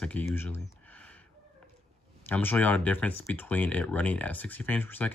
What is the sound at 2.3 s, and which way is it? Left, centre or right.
Speech, centre.